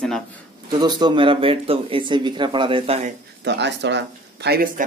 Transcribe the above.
तो दोस्तों मेरा बेड तो ऐसे बिखरा पड़ा रहता है, तो आज थोड़ा 5S।